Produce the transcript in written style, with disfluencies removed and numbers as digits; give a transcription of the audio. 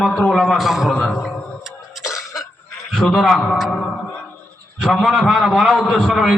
মাত্র ওলামা সম্প্রদায়। সুতরাং সম্মানে ভাইরা, বলা উদ্দেশ্য।